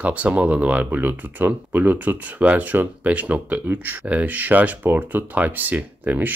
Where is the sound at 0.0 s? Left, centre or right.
Right.